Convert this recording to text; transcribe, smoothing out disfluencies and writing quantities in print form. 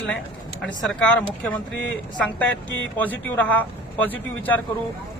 नाही. आणि सरकार, मुख्यमंत्री सांगतायत की पॉझिटिव्ह राहा, पॉझिटिव्ह विचार करू.